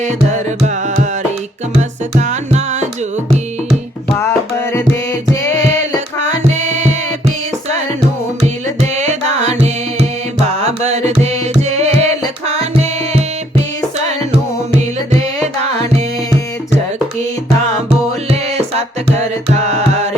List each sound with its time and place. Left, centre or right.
0.0 s music: right
2.1 s music: right
4.1 s music: centre
6.1 s music: right
8.4 s music: right
14.7 s music: right
18.3 s music: right